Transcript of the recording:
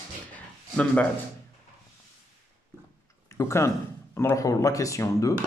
من بعد لو كان نروحو la question 2.